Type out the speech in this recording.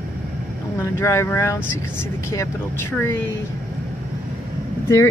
I'm going to drive around so you can see the Capitol tree. There